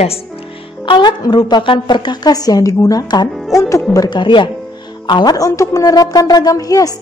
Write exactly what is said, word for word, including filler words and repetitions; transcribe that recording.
Alat merupakan perkakas yang digunakan untuk berkarya. Alat untuk menerapkan ragam hias.